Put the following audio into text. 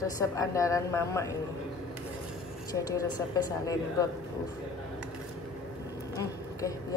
Resep andalan mama ini. Jadi resepnya salendrot. Oke.